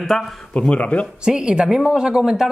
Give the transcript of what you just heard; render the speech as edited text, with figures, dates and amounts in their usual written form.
Pues muy rápido. Sí, y también vamos a comentar.